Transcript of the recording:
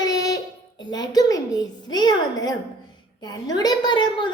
എല്ലാവർക്കും എന്റെ സ്നേഹവന്ദനം. ഞാനിവിടെ പറയാൻ പോകുന്ന